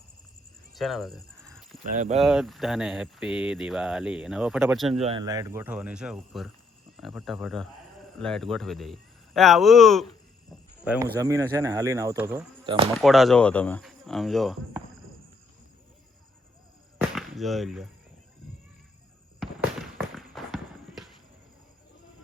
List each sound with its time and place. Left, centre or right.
0.7 s speech: centre
5.0 s speech: centre
12.6 s speech: centre
13.0 s speech: centre
17.0 s chop: centre
19.4 s a sound: centre